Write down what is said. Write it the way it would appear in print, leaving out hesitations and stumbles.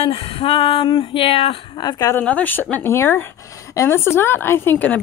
Yeah, I've got another shipment here, and this is not, I think, going to